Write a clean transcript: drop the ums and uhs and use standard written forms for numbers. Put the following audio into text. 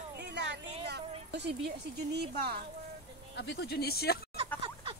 Lila, Lila. Si Geneva. Abi ko Junicia.